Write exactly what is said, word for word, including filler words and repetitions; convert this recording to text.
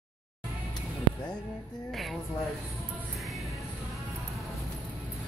I got a bag right there. I was like.